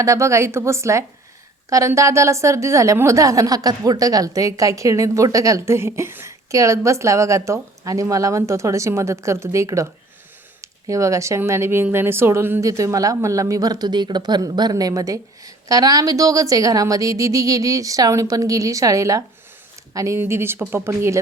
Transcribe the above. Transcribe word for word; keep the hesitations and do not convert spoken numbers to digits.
दादा बघा इथं बसलाय, कारण दादाला सर्दी झाल्यामुळं दादा नाकात बोटं घालतोय, काय खेळणीत बोटं घालतोय, खेळत बसला बघा तो. आणि मला म्हणतो थोडीशी मदत करतो दे इकडं. हे बघा शेंगदाणे बिंगदाणे सोडून देतोय मला, म्हणला मी भरतो दे इकडं भर भरण्यामध्ये, कारण आम्ही दोघंच आहे घरामध्ये. दीदी गेली, श्रावणी पण गेली शाळेला आणि दीदीचे पप्पा पण गेले.